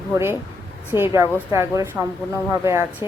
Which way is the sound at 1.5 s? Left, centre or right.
Centre.